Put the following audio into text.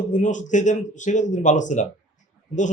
দিন ওষুধ খেতাম সে দিন ভালো ছিলাম, কিন্তু।